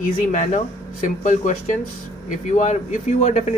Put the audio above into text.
Easy manner, simple questions. If you are definitely.